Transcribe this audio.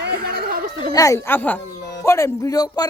এই আফা পড়েন ভিডিও পরে।